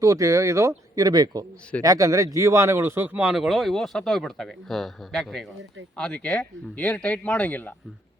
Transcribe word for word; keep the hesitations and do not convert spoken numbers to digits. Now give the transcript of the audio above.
ತೂತು ಇದು ಇರಬೇಕು. ಸರಿ. ಯಾಕಂದ್ರೆ ಜೀವಾಣುಗಳು, ಸೂಕ್ಷ್ಮಾಣುಗಳು ಇವು ಸತ್ತೋಗ್ಬಿಡ್ತವೆ, ಹಾ ಹಾ ಬ್ಯಾಕ್ಟೀರಿಯಾಗಳು. ಅದಕ್ಕೆ ಏರ್ ಟೈಟ್ ಮಾಡೋಂಗಿಲ್ಲ.